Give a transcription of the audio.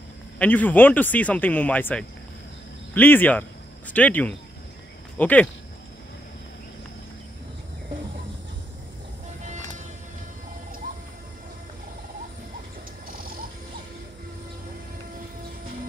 And if you want to see something more my side, please yaar, stay tuned. Okay.